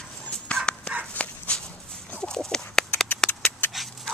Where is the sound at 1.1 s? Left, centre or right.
Left.